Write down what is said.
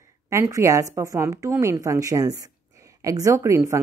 Pancreas performs two main functions: exocrine